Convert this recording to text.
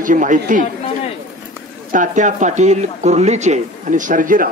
माहिती तात्या पाटील कुर्लीचे आणि सर्जेराव.